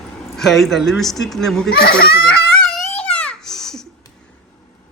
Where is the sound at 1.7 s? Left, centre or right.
Left.